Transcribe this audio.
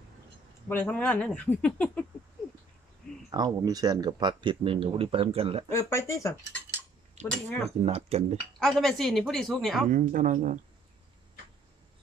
ບໍ່ໄດ້ທຳງານເດ້ນີ້. ເອົ້າ ບໍ່ມີແຊນກໍພັກທິດໜຶ່ງກໍພໍດີໄປນຳກັນແຫຼະ. ເອີ ໄປຕິຊັ້ນ ພໍດີງາມ. ເຮົາຊິນັດກັນເດ້. ເອົາ ຈະແມ່ນຊີ້ນນີ້ພໍດີສຸກນີ້ ເອົາ. ຈັກໜ້ອຍ.